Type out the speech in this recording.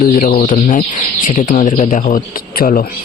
দুই জোড়া কবুতর নেয় সেটা তোমাদেরকে দেখাবো। চলো।